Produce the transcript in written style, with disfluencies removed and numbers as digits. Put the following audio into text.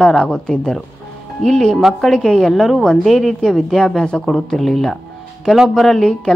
ಸಫಲರಾಗುತ್ತಿದ್ದರು. ಇಲ್ಲಿ ಮಕ್ಕಳಿಗೆ ಎಲ್ಲರೂ ಒಂದೇ ರೀತಿಯ ವಿದ್ಯಾಭ್ಯಾಸ ಕೊಡುತ್ತಿರಲಿಲ್ಲ. ಕೆಲವೊಬ್ಬರಲ್ಲಿ.